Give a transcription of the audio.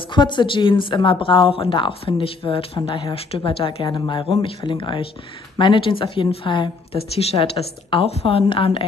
Kurze Jeans immer braucht und da auch fündig wird. Von daher stöbert da gerne mal rum. Ich verlinke euch meine Jeans auf jeden Fall. Das T-Shirt ist auch von R&A.